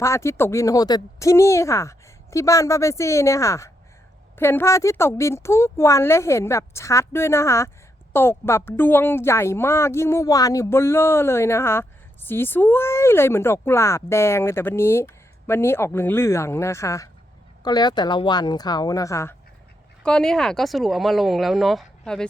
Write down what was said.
ระอาทิตย์ตกดินโหแต่ที่นี่ค่ะ ที่บ้านป้าเปซี่เนี่ยค่ะ เห็นพระอาทิตย์ตกดินทุกวันและเห็นแบบชัดด้วยนะคะ ตกแบบดวงใหญ่มากยิ่งเมื่อวานนี่เบ้อเร่อเลยนะคะ สีสวยเลยเหมือนดอกกุหลาบแดงเลยแต่วันนี้ออกเหลืองๆนะคะ ก็แล้วแต่ละวันเขานะคะ ก็นี่ค่ะก็สรุปเอามาลงแล้วเนาะป้าเป